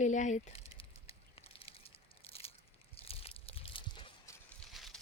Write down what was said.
आहेत.